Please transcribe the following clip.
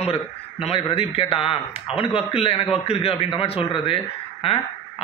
இந்த மாதிரி பிரதீப் கேட்டான், அவனுக்கு வக்கு இல்லை எனக்கு வக்கு இருக்குது அப்படின்ற மாதிரி சொல்கிறது.